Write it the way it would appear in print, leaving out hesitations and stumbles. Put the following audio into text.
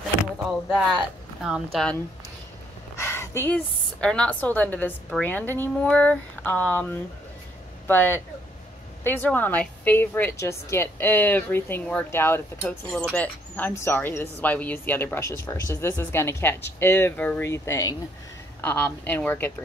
With all of that, I'm done. These are not sold under this brand anymore, but these are one of my favorite. Just get everything worked out. If the coat's a little bit, I'm sorry, this is why we use the other brushes first, is this is going to catch everything and work it through.